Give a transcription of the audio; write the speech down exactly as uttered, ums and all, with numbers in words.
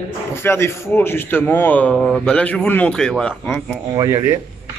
Pour faire des fours justement, euh, bah là je vais vous le montrer, voilà, hein, on, on va y aller.